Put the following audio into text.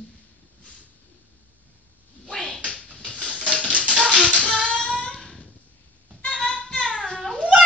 Ouais.